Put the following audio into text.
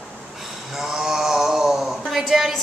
No. My daddy's